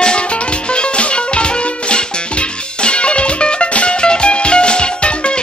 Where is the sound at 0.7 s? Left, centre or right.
Left.